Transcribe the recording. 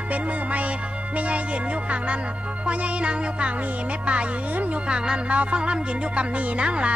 เป็นมือใหม่แม่ใหญ่ยืนอยู่ข้างนั้นพ่อใหญ่นั่งอยู่ข้างนี้แม่ป่ายืนอยู่ข้างนั้นเบาฟังลำยืนอยู่กำนี้นางลา